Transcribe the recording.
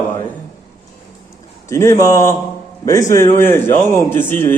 ပါတယ်ဒီနေ့မှာမိတ်ဆွေတို့ရဲ့ရောင်းကုန်ပစ္စည်းတွေ။